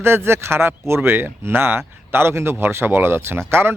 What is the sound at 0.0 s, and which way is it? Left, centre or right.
A man's voice, right.